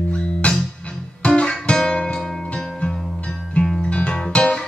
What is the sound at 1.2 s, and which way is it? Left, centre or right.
Guitar, centre.